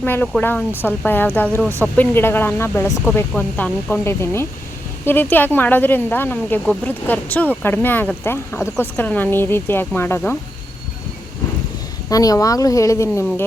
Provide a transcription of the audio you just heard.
ಮೇಲೂ ಕೂಡ ಒಂದು ಸ್ವಲ್ಪ ಯಾವುದಾದ್ರೂ ಸೊಪ್ಪಿನ ಗಿಡಗಳನ್ನು ಬೆಳೆಸ್ಕೋಬೇಕು ಅಂತ ಅಂದ್ಕೊಂಡಿದ್ದೀನಿ. ಈ ರೀತಿಯಾಗಿ ಮಾಡೋದ್ರಿಂದ ನಮಗೆ ಗೊಬ್ಬರದ ಖರ್ಚು ಕಡಿಮೆ ಆಗುತ್ತೆ. ಅದಕ್ಕೋಸ್ಕರ ನಾನು ಈ ರೀತಿಯಾಗಿ ಮಾಡೋದು. ನಾನು ಯಾವಾಗಲೂ ಹೇಳಿದ್ದೀನಿ ನಿಮಗೆ.